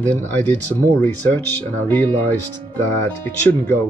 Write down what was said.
Then I did some more research and I realized that it shouldn't go